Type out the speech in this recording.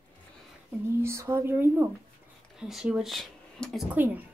And then you swab your remote and see which is cleaner.